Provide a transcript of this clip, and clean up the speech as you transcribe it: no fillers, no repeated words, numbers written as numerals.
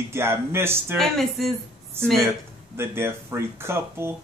Got Mr. and Mrs. Smith, the Debt Free Couple.